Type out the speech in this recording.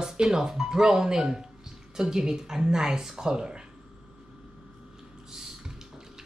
Enough browning to give it a nice color.